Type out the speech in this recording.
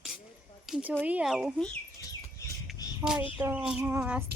જોઈ આવું હું, હોય તો. હા.